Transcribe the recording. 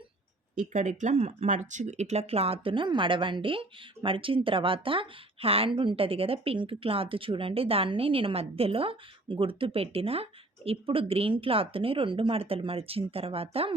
ఇక్కడ ఇట్లా మడిచి ఇట్లా క్లాత్ను మడవండి. మడిచిన తర్వాత హ్యాండ్ ఉంటుంది కదా, పింక్ క్లాత్ చూడండి, దాన్ని నేను మధ్యలో గుర్తు పెట్టిన. ఇప్పుడు గ్రీన్ క్లాత్ని రెండు మడతలు మడిచిన తర్వాత.